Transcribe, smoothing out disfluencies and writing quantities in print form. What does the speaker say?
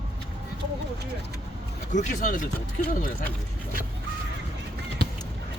야, 그렇게 사는 애들 어떻게 사는 거냐 삶을 진짜.